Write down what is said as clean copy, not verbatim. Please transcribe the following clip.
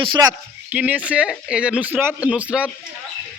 নুসরাত কি নিয়েছে? এই যে নুসরাত, নুসরাত।